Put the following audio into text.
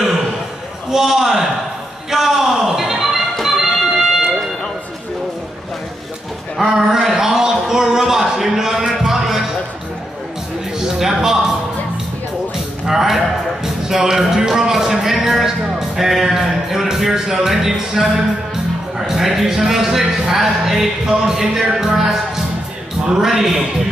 1, go! All right, all four robots, even though I'm autonomous, they step up. All right, so we have two robots in hangars, and it would appear so 19706 has a cone in their grasp, ready.